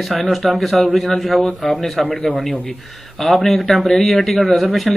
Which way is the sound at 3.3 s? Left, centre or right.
Centre.